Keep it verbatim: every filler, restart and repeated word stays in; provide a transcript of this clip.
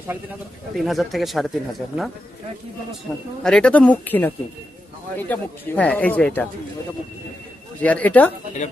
তিন হাজার থেকে সাড়ে তিন হাজার না? আর এটা তো মুখী নাকি? এটা মুখী। হ্যাঁ, এই যে এটা। জি, আর এটা?